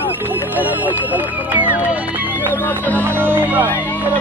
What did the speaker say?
Quiero todos con la mano arriba.